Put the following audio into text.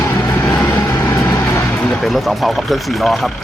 นี่จะเป็นรถสองเพลาขับเคลื่อน4ล้อครับ